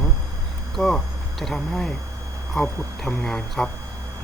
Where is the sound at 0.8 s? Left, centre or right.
Centre.